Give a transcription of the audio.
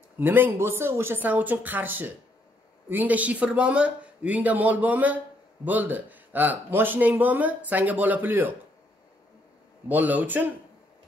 Nimang bo'lsa, o'sha san uchun qarshi. Uyingda shifr bormi? Uyingda mol bormi? Bo'ldi. Mashinang bormi? Sanga bola puli yo'q. Bolalar uchun.